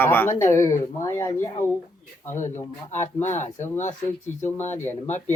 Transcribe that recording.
ว่า มันมาอย่างนี้เอาลงมาอัดมา สมาซื้อจีจุมาเหรียญมาเปลี่ยน